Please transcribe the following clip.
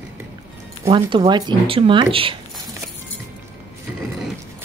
Want the white in too much.